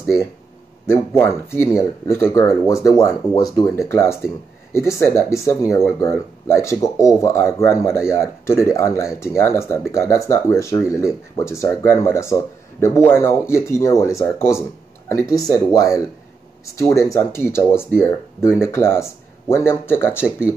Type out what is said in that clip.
The one female little girl was the one who was doing the class thing. It is said that the 7-year-old girl, like, she go over her grandmother yard to do the online thing, you understand? Because that's not where she really live, but it's her grandmother. So the boy now, 18-year-old, is her cousin. And it is said while students and teacher was there doing the class, when them take a check, people,